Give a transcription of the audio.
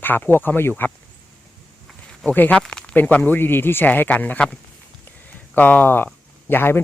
พาพวกเขามาอยู่ครับ โอเคครับ เป็นความรู้ดีๆที่แชร์ให้กันนะครับ ก็อยากให้